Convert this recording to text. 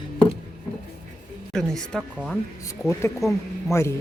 Стакан з котиком Марії.